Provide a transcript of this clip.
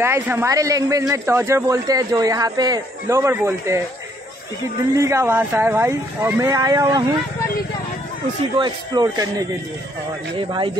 Guys हमारे language में torture बोलते हैं, जो यहाँ पे लोवर बोलते हैं, क्योंकि दिल्ली का भाषा है भाई। और मैं आया हुआ हूँ उसी को एक्सप्लोर करने के लिए। और ये भाई।